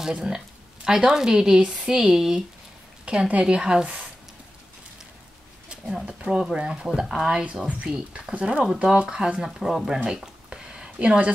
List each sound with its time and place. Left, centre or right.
0.0 s speech: centre
3.1 s speech: right
5.7 s speech: centre
7.0 s speech: centre
7.6 s speech: centre
9.6 s speech: centre
10.0 s a sound: centre